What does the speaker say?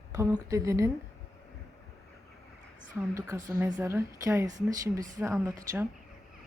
Pamuk Dede'nin sandukası, mezarı hikayesini şimdi size anlatacağım.